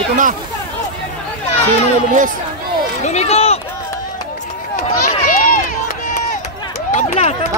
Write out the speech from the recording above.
Ito na. Sino yung lumihis? Lumiko! Tabla, tabla.